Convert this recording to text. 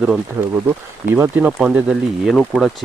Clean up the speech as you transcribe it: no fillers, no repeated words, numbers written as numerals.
ಅಂತ ಹೇಳ್ಬೋದು. ಇವತ್ತಿನ ಪಂದ್ಯದಲ್ಲಿ ಏನೂ ಕೂಡ.